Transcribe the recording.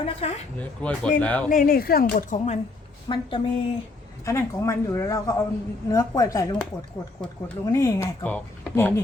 นะคะ เนื้อกล้วยบดแล้ว นี่เครื่องบดของมัน มันจะมีอันนั้นของมันอยู่แล้วเราก็เอาเนื้อกล้วยใส่ลงกดกดกดกดลงนี่ไงก็ ปอก นี่นี่